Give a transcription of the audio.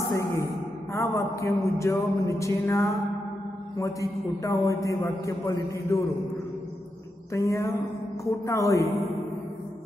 થઈ ગઈ. આ વાક્ય મુજબ નીચેનામાંથી ખોટા હોય તે વાક્ય પર લીટી દોરો. તો અહીંયા ખોટા હોય.